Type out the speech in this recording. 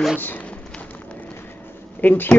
interior.